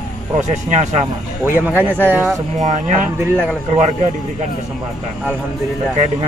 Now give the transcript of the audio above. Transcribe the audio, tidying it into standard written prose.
Prosesnya sama. Oh iya, makanya saya Jadi semuanya alhamdulillah kalau keluarga diberikan kesempatan. Alhamdulillah. Terkait dengan